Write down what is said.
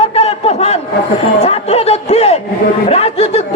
সরকারের প্রধান ছাত্রদের দিয়ে রাজনৈতিক।